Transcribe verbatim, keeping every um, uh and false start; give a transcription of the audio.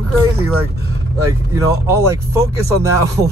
crazy. Like, like, you know, I'll like focus on that.